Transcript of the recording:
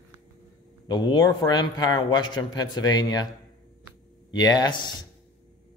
The War for Empire in Western Pennsylvania. Yes.